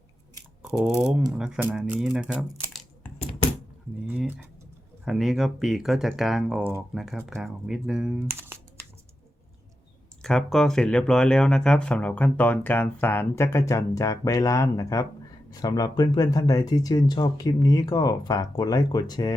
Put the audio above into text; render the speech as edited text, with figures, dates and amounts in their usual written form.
โค้งลักษณะนี้นะครับ อันนี้ก็ปีกก็จะกางออกนะครับกางออกนิดนึง ครับก็เสร็จเรียบร้อยแล้วนะครับสำหรับขั้นตอนการสานจักจั่นจากใบลานนะครับสำหรับเพื่อนๆท่านใดที่ชื่นชอบคลิปนี้ก็ฝากกดไลค์กดแชร์